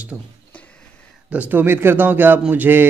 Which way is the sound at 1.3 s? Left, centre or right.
Right.